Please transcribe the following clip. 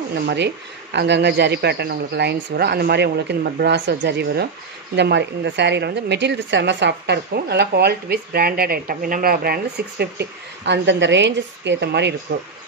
இந்த மாதிரி அங்கங்கே ஜரி பேட்டர்ன் உங்களுக்கு லைன்ஸ் வரும். அந்த மாதிரி உங்களுக்கு இந்த மாதிரி பிராசோ ஜரி வரும். இந்த மாதிரி இந்த சாரியில் வந்து மெட்டீரியல் செம்ம சாஃப்டாக இருக்கும். நல்லா quality wise branded item. Vinamra பிராண்டில் 650 அந்தந்த ரேஞ்சஸ்க்கு ஏற்ற மாதிரி இருக்கும்.